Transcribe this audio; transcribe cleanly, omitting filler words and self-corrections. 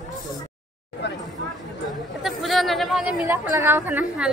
ᱛᱚ ᱯᱩᱨᱟᱹ ᱱᱚᱰᱮ ᱢᱟ ᱚᱱᱮ ᱢᱮᱞᱟ ᱠᱚ ᱞᱟᱜᱟᱣ ᱠᱟᱱᱟ᱾